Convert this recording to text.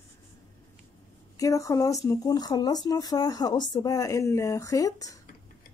كده خلاص نكون خلصنا. فهقص بقى الخيط.